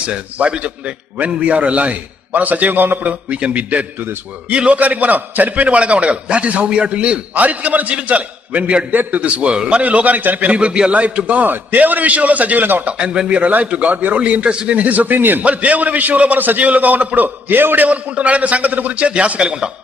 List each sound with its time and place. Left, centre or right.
0.3 s a man's voice: right
12.9 s a man's voice: right
17.8 s a man's voice: right